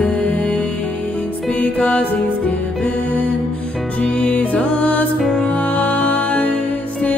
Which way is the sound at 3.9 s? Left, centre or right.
Left.